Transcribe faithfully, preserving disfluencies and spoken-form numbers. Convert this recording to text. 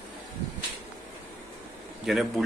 Gene bu.